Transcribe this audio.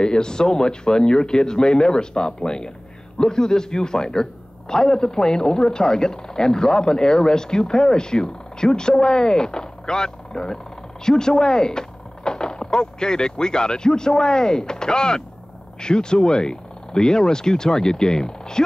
Is so much fun your kids may never stop playing it. Look through this viewfinder, pilot the plane over a target, and drop an air rescue parachute. Chutes away! Cut. Darn it. Chutes away! Okay, Dick, we got it. Chutes away! Cut! Chutes Away, the air rescue target game.